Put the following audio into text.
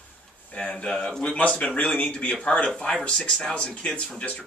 And it must have been really neat to be a part of 5,000 or 6,000 kids from District